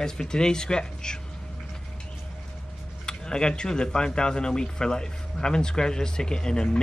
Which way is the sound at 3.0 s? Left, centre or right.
Centre.